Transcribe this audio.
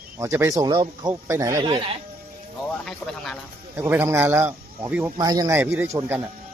อ๋อจะไปส่งแล้วเขาไปไหนแล้วพี่ เขาให้เขาไปทำงานแล้ว ให้คนไปทำงานแล้วอ๋อพี่มายังไงพี่ได้ชนกันอ่ะ